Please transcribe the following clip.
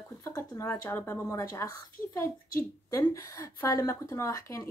كنت فقط نراجع ربما مراجعة خفيفة جدا. فلما كنت نروح كان.